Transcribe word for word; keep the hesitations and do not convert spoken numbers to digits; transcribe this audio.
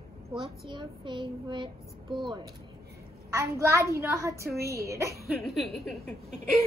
What's your favorite sport? I'm glad you know how to read.